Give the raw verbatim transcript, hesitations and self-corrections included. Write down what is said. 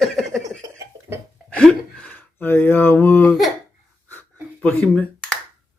Ay Yağmur. Bakayım mı?